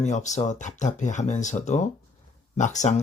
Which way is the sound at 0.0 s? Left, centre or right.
Left.